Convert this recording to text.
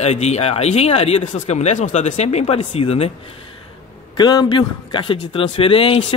A engenharia dessas caminhonetes, moçada, é sempre bem parecida, né? Câmbio, caixa de transferência.